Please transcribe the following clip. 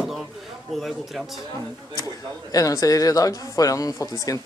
Og da må du være godt trent. 1-0-seier i dag foran faktisk en